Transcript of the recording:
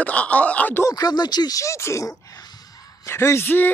I don't have no cheating. See?